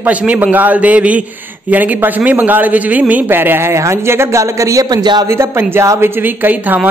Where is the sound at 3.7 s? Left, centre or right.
Right.